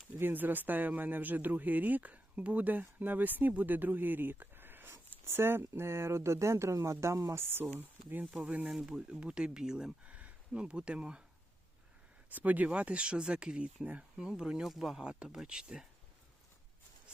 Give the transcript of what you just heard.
Він зростає у мене вже другий рік буде. Навесні буде другий рік. Це рододендрон Мадам Масон. Він повинен бути білим. Ну, будемо сподіватися, що заквітне. Ну, бруньок багато, бачите.